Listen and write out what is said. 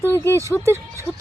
তুই কি সত্যি সত্যি?